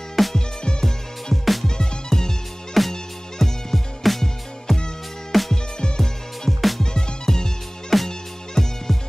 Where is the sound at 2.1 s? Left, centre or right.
Centre.